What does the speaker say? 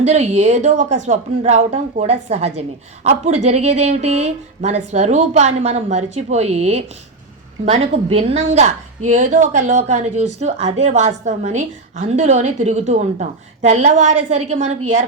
అందులో ఏదో ఒక స్వప్నం రావటం కూడా సహజమే. అప్పుడు జరిగేదేమిటి? మన స్వరూపాన్ని మనం మర్చిపోయి మనకు భిన్నంగా ఏదో ఒక లోకాన్ని చూస్తూ అదే వాస్తవమని అందులోనే తిరుగుతూ ఉంటాం. తెల్లవారేసరికి మనకు.